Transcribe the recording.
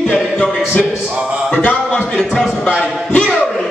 That it don't exist. But God wants me to tell somebody, He already